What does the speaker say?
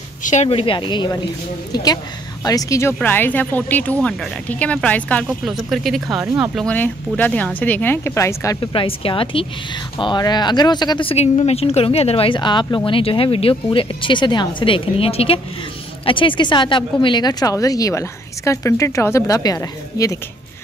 Shirt बड़ी प्यारी है ये वाली, ठीक है। और इसकी जो प्राइस है 4200 है, ठीक है। मैं प्राइस कार्ड को क्लोजअप करके दिखा रही हूँ, आप लोगों ने पूरा ध्यान से देखना है कि प्राइस कार्ड पे प्राइस क्या थी, और अगर हो सका तो स्क्रीन पे मेंशन करूँगी, अदरवाइज़ आप लोगों ने जो है वीडियो पूरे अच्छे से ध्यान से देखनी है, ठीक है। अच्छा, इसके साथ आपको मिलेगा ट्राउज़र ये वाला, इसका प्रिंटेड ट्राउज़र बड़ा प्यारा है, ये देखें।